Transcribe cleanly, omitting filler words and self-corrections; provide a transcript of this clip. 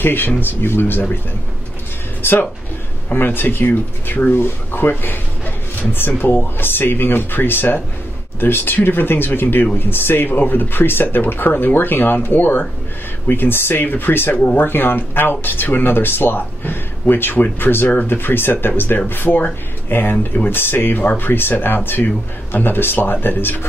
You lose everything. So I'm going to take you through a quick and simple saving of preset. There's two different things we can do. We can save over the preset that we're currently working on, or we can save the preset we're working on out to another slot, which would preserve the preset that was there before, and it would save our preset out to another slot that is